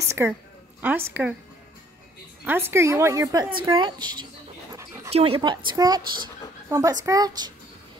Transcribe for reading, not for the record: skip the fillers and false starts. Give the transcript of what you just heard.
Oscar, Oscar, Oscar, you want your butt scratched? Do you want your butt scratched? You want butt scratch?